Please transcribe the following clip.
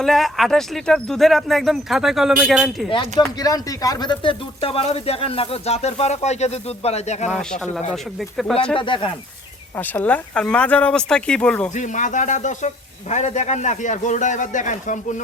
তাহলে 28 লিটার দুধের আপনি একদম খাতায় কলমে গ্যারান্টি। একদম গ্যারান্টি। কার ভেতর থেকে দুধটা বাড়াবি দেখান না, জাতের পারে কয় কেজি দুধ বাড়ায় দেখান। মাশাআল্লাহ, দর্শক দেখতে পাচ্ছেন। উলানটা দেখান। মাশাআল্লাহ। আর মাজার অবস্থা কি বলবো? জি, মাজাটা দর্শক ভাইরা দেখান নাকি, আর গরুটা এবার দেখান সম্পূর্ণ।